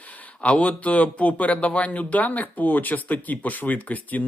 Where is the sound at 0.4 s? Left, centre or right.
Left.